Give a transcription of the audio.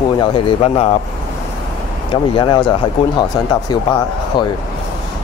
又係利賓納。咁而家呢，我就喺觀塘想搭小巴去。